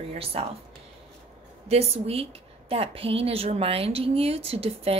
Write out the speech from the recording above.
Yourself. This week, that pain is reminding you to defend.